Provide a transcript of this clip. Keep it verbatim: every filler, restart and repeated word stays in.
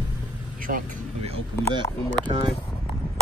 Trunk, let me open that one more time.